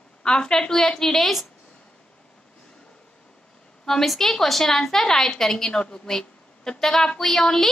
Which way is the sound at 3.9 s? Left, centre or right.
Centre.